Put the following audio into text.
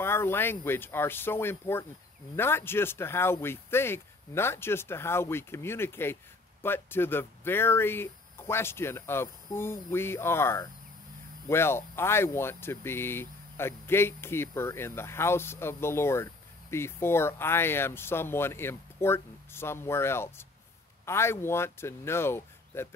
Our language are so important, not just to how we think, not just to how we communicate, but to the very question of who we are. Well, I want to be a gatekeeper in the house of the Lord before I am someone important somewhere else. I want to know that